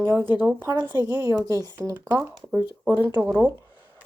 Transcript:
여기도 파란색이 여기 있으니까 오른쪽으로.